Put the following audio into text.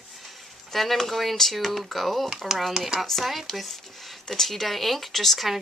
Then I'm going to go around the outside with the tea dye ink, just kind of